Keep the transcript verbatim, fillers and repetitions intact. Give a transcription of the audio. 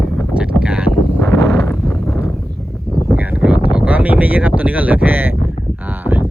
จัดการ งานรอทอก็มีไม่เยอะครับ ตัวนี้ก็เหลือแค่อ่า